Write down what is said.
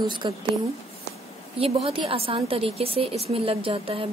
Use करती हूँ। ये बहुत ही आसान तरीके से इसमें लग जाता है।